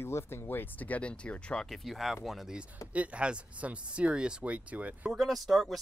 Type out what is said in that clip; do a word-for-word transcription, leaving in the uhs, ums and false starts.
Lifting weights to get into your truck if you have one of these. It has some serious weight to it. We're gonna start with